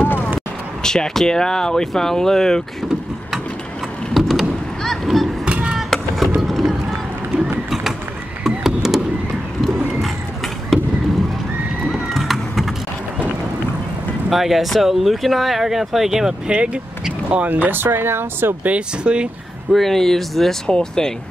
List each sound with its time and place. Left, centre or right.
0.0 s a sound: left
0.8 s speech: centre
4.1 s vehicle: centre
4.8 s a sound: centre
5.4 s music: right
5.8 s music: centre
6.4 s run: centre
8.5 s a sound: centre
10.7 s basketball bounce: centre
11.9 s a sound: centre
14.3 s speech: centre; by 17.5 s right
17.5 s speech: right
18.6 s speech: right
19.7 s speech: centre